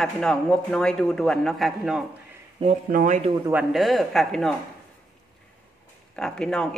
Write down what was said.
พี่น้อง งบน้อยดูด่วนเนาะค่ะพี่น้อง งบน้อยดูด่วนเด้อค่ะพี่น้อง ค่ะพี่น้อง